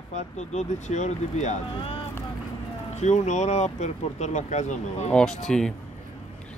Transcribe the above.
Fatto 12 ore di viaggio. Mamma mia. Più un'ora per portarlo a casa noi. Osti.